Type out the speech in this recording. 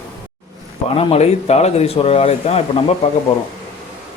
பனமலை தாளகிரீஸ்வரர் ஆலயத்தை இப்போ நம்ம பார்க்க போகிறோம்.